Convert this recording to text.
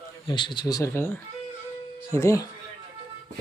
Next చూసారు కదా, ఇది.